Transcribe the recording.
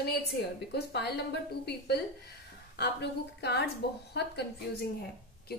Here because pile number 2 people, आप लोगों के कार्ड्स बहुत कंफ्यूजिंग है।